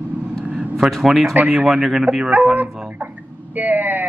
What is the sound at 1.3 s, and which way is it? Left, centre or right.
Speech, right.